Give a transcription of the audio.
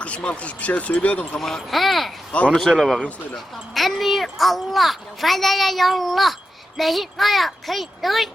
Alkış malkış bir şey söylüyordun ama. He. Onu söyle bakayım. Söyle. En büyük Allah. Fenere yallah. Mecit maya kıyıtlı.